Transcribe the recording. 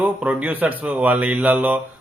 Producers వాళ్ళ ఇళ్లలో.